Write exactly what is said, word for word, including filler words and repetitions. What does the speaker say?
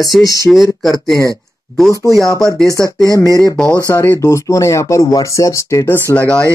कैसे शेयर करते हैं। दोस्तों यहाँ पर देख सकते हैं मेरे बहुत सारे दोस्तों ने यहाँ पर व्हाट्सएप स्टेटस लगाए।